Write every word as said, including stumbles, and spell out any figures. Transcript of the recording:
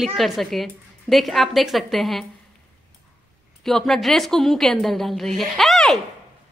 Click कर सके। देख आप देख सकते हैं कि वो अपना ड्रेस को मुंह के अंदर डाल रही है। ए!